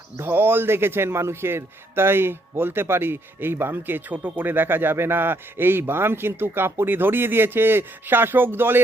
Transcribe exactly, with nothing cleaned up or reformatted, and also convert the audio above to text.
ঢল দেখেছেন মানুষের। তাই বলতে পারি, এই বামকে ছোট করে দেখা যাবে না। এই বাম কিন্তু কাঁপুনি ধরিয়ে দিয়েছে শাসক দলের।